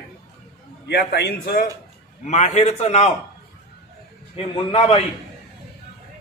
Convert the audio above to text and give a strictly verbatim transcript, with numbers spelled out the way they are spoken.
या ताईंचं माहेरचं नाव हे मुन्नाबाई.